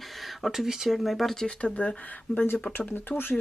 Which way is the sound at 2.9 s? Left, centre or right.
Left.